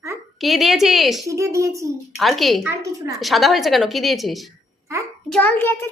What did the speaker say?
কি দিয়েছিস? চিটে দিয়েছি। আর কি? আর কিছু না। সাদা হয়েছে কেন? কি দিয়েছিস? হ্যাঁ, জল দিয়েছে।